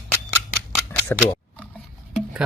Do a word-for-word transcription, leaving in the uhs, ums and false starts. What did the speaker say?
สะดวก